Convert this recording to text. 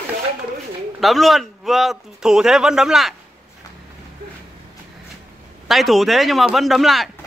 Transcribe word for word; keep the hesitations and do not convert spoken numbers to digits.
Đấm luôn, vừa thủ thế vẫn đấm lại. Tay thủ thế nhưng mà vẫn đấm lại.